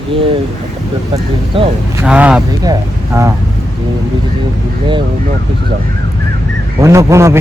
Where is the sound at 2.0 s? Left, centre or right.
Centre.